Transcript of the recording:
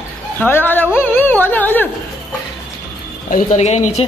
आजा आजा, आजा आजा। अरे उतर गए नीचे।